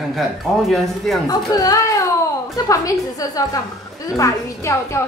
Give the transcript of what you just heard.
看看。哦，原来是这样子。好可爱哦！这旁边紫色是要干嘛？就是把鱼钓。